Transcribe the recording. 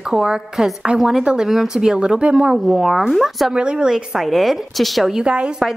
Decor because I wanted the living room to be a little bit more warm. So I'm really, really excited to show you guys. By the